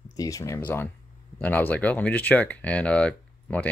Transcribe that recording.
these from Amazon. And I was like, oh, let me just check. And I went to